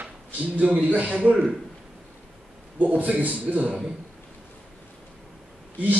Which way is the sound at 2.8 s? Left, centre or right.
Right.